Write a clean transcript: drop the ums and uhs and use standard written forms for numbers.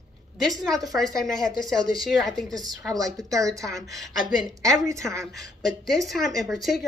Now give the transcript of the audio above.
This is not the first time I had this sale this year. I think this is probably like the third time. I've been every time, but this time in particular,